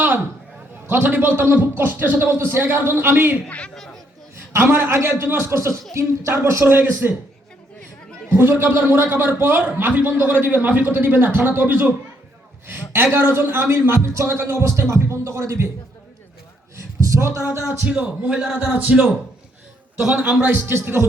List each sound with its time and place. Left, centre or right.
0.9 s a man's voice: right
4.5 s a man's voice: right
5.9 s speech: right
6.7 s a man's voice: right
8.3 s a man's voice: right
13.1 s a man's voice: right
16.7 s a sound: right
17.8 s a man's voice: centre
20.2 s a man's voice: right
20.7 s speech: right